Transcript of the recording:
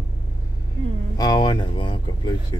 Oh, I know why I've got Bluetooth.